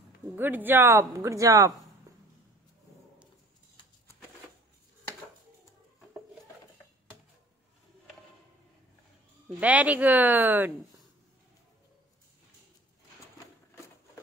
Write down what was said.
Good job, good job. Very good.